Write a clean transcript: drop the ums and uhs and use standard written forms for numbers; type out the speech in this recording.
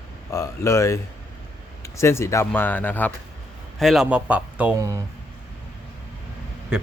เลย เส้นสีดำมานะครับ ให้เรามาปรับตรง